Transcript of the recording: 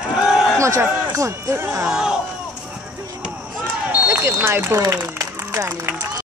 Come on, Trev. Come on. Look at my boy running.